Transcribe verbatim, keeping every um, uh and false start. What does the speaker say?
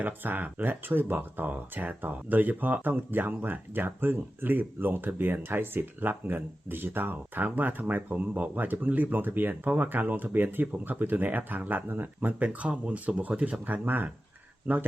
รับทราบ และช่วยบอกต่อแชร์ต่อ โดยเฉพาะต้องย้ำว่าอย่าเพิ่งรีบลงทะเบียนใช้สิทธิ์รับเงินดิจิทัลถามว่าทำไมผมบอกว่าจะเพิ่งรีบลงทะเบียน เพราะว่าการลงทะเบียนที่ผมเข้าไปดูในแอปทางรัฐนั้นนะมันเป็นข้อมูลส่วนบุคคลที่สำคัญมาก นอกจาก